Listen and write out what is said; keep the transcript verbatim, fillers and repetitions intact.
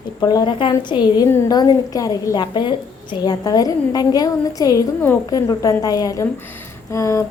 ഇപ്പോൾ ഉള്ളവരൊക്കെ അങ്ങനെ ചെയ്തിട്ടുണ്ടോയെന്ന് എനിക്കറിയില്ല. അപ്പോൾ ചെയ്യാത്തവരുണ്ടെങ്കിൽ ഒന്ന് ചെയ്ത് നോക്കുന്നുണ്ട് കേട്ടോ എന്തായാലും.